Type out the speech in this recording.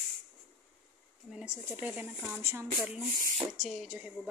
मैंने सोचा पहले मैं काम शाम कर लूँ, बच्चे जो है वो।